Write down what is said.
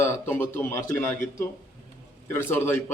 19 March ಆಗಿತ್ತು. 2020.